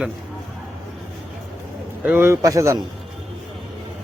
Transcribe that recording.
ওই পাশে যান।